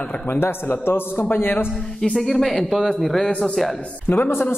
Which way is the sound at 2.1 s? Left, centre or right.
Centre.